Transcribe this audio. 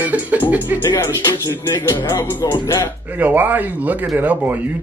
They gotta stretch a nigga, how we gon' die? Nigga, why are you looking it up on YouTube?